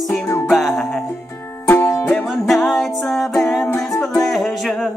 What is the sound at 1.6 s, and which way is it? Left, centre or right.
Music, left.